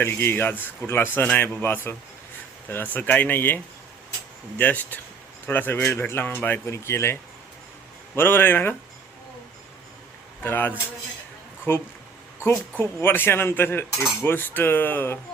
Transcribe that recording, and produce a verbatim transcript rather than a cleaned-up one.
की आज कुठला सण आहे बाबा असं, तर असं काही नाही आहे. जस्ट थोडासा वेळ भेटला म्हणून बायकोनी केलं आहे. बरोबर आहे ना का? तर आज खूप खूप खूप वर्षानंतर एक गोष्ट.